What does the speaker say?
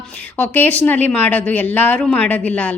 ಒಕೇಶ್ನಲಿ ಮಾಡೋದು, ಎಲ್ಲರೂ ಮಾಡೋದಿಲ್ಲ.